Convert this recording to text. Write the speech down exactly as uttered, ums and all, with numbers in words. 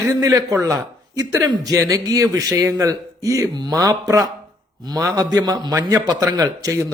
മരുന്നിലെ കൊള്ള, ഇത്തരം ജനകീയ വിഷയങ്ങൾ ഈ മാപ്ര മാധ്യമ മഞ്ഞപ്പത്രങ്ങൾ ചെയ്യുന്നു.